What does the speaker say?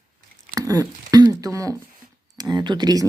Тому тут різні.